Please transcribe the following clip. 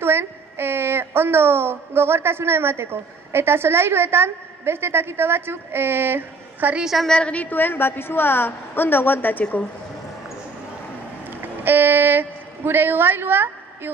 Genituen ondo gogortasuna emateko. Eta solairuetan beste takito batzuk jarri izan behar genituen, ba, pisua ondo aguantatzeko. Gure igogailua.